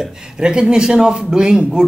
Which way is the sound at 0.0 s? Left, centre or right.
Right.